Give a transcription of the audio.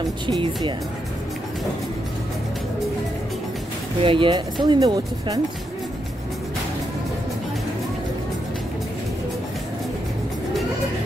Cheese here. We are here, still in the waterfront.